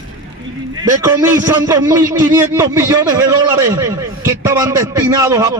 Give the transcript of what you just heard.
Decomisan 2.500 millones de dólares que estaban destinados a